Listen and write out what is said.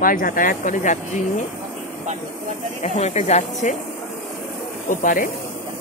যাতায়াত করে যাত্রী নিয়ে। এখন একটা যাচ্ছে ওপারে।